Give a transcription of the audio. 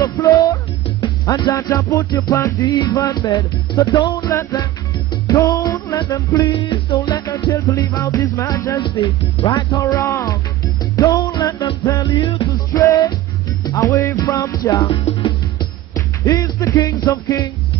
The floor, and Jah Jah put you on divan bed. So don't let them, please, don't let them tell to leave out His Majesty, right or wrong. Don't let them tell you to stray away from Jah. He's the King of Kings.